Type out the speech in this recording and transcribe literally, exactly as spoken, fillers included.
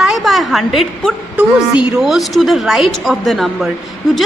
By hundred, put two zeros to the right of the number. You just